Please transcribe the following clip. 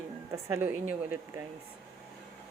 Tapos haluin nyo ulit, guys.